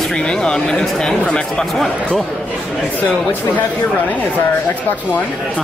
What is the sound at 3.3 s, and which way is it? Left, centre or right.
Speech, left.